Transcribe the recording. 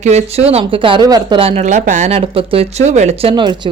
വെച്ചു. നമുക്ക് കറി വറുത്തിടാനുള്ള പാൻ അടുപ്പത്ത് വെച്ചു. വെളിച്ചെണ്ണ ഒഴിച്ചു.